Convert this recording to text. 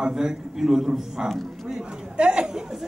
Avec une autre femme.